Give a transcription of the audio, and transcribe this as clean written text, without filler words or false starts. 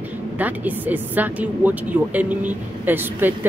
That is exactly what your enemy expected.